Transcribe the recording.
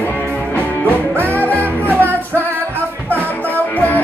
No matter how I tried, I found my way.